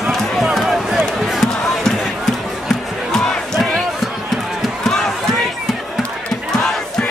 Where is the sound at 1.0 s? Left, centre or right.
Centre.